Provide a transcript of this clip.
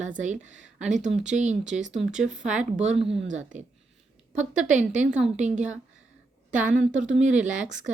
जाईल आणि तुमचे इंचेस, तुमचे फॅट बर्न होऊन जाते. फक्त 10-10 काउंटिंग घ्या. त्यानंतर तुम्ही रिलॅक्स करा.